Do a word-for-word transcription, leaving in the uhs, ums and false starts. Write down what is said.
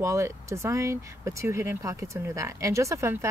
Wallet design with two hidden pockets under that. And just a fun fact.